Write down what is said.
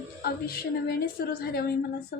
आयुष्य नव्याने सुरू झाल्यामुळे मला असं.